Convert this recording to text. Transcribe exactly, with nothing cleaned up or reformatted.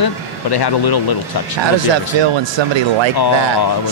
But it had a little, little touch. How does that feel when somebody like oh, that?